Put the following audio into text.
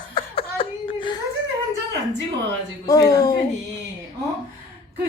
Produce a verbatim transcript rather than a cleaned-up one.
아니 내가 사진을 한 장을 안 찍어와가지고 저희 어. 남편이 어? 그.